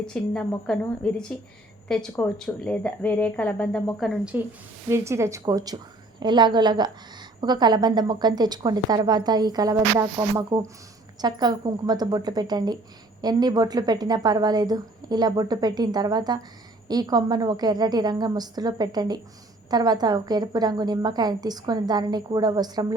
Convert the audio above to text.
చిన్న మొక్కను విరిచి తెచ్చుకోవచ్చు, లేదా వేరే కలబంద మొక్క నుంచి విరిచి తెచ్చుకోవచ్చు. ఎలాగోలాగా ఒక కలబంద మొక్కను తెచ్చుకోండి. తర్వాత ఈ కలబంద కొమ్మకు చక్కగా కుంకుమతో బొట్లు పెట్టండి. ఎన్ని బొట్లు పెట్టినా పర్వాలేదు. ఇలా బొట్టు పెట్టిన తర్వాత ఈ కొమ్మను ఒక ఎర్రటి రంగు ముస్తులో పెట్టండి. తర్వాత ఒక ఎరుపు రంగు నిమ్మకాయను తీసుకొని దానిని కూడా వస్త్రంలో.